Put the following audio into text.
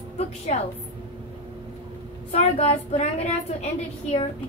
Bookshelf. Sorry guys, but I'm gonna have to end it here.